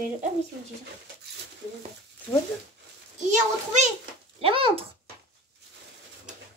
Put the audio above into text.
Ah oui, c'est mon t-shirt. Il a retrouvé la montre.